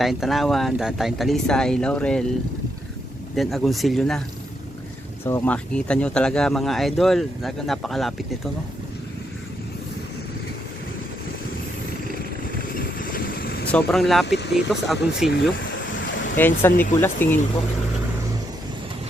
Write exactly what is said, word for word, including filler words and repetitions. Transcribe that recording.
Tayong Tanauan, daan tayong Talisay, Laurel, then Agoncillo na. So makikita nyo talaga mga idol, talagang napakalapit nito, no? Sobrang lapit dito sa Agoncillo and San Nicolas tingin ko.